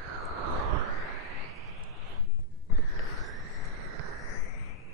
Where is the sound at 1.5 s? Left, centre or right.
Right.